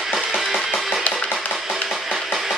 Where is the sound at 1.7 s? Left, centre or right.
Centre.